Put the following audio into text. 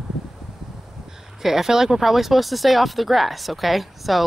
Okay, I feel like we're probably supposed to stay off the grass, okay? So